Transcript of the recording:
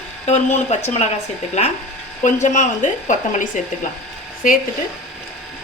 ஒரு 3 பச்சை மிளகாய் சேர்த்துக்கலாம். கொஞ்சமாக வந்து கொத்தமல்லி சேர்த்துக்கலாம். சேர்த்துட்டு.